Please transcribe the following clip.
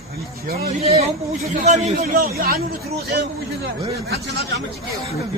일반인들 요 안으로 들어오세요. 단체 사진 한번 찍게요.